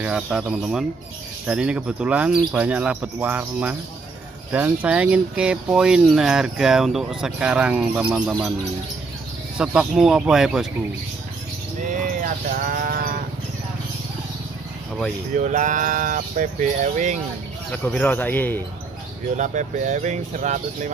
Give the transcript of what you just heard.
Jakarta teman-teman. Dan ini kebetulan banyak labet warna. Dan saya ingin kepoin harga untuk sekarang teman-teman. Stokmu apa ya bosku? Ini ada apa ini? Biola PB Ewing. Rego piro saiki? Biola PB Ewing 150.